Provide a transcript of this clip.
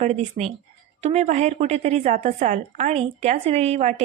दिसणे. तुम्ही बाहेर कुठेतरी जात असाल आणि त्याच वेळी वाटेत.